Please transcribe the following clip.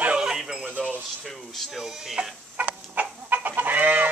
Still, even with those two, still can't.